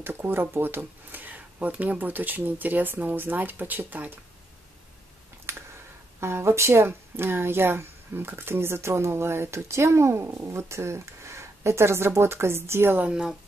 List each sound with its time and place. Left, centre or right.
0.0 s speech: right
5.5 s a sound: right
6.2 s speech: right
13.1 s speech: centre